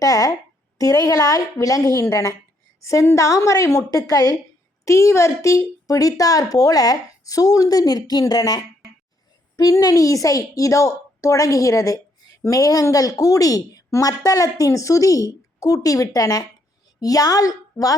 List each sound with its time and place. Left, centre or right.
0.0 s a sound: left
0.8 s a woman's voice: left
4.9 s a woman's voice: left